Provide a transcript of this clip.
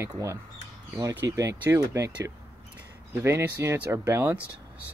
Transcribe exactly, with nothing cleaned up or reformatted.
Bank one. You want to keep bank two with bank two. The Vanos units are balanced.